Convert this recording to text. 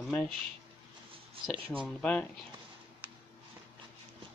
Mesh section on the back.